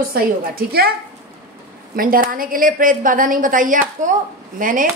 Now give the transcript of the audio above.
सही होगा, ठीक है। मैं डराने के लिए प्रेत बाधा नहीं बताई है आपको, मैंने।